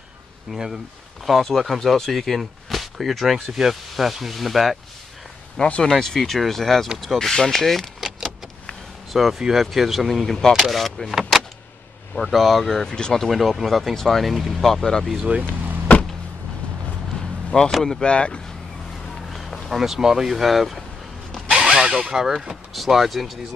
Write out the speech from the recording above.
And you have the console that comes out so you can put your drinks if you have passengers in the back. And also a nice feature is it has what's called the sunshade. So if you have kids or something, you can pop that up, and or a dog, or if you just want the window open without things flying in, you can pop that up easily. Also in the back on this model you have a cargo cover, slides into these.